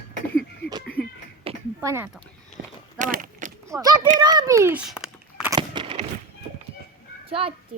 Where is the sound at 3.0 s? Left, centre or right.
Right.